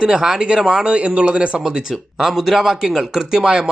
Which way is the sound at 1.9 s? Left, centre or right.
Centre.